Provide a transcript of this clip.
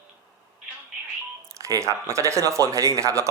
โอเคครับ มันก็จะขึ้นว่า phone pairing นะครับแล้วก็